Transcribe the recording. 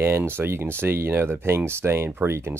So you can see, you know, the ping's staying pretty consistent.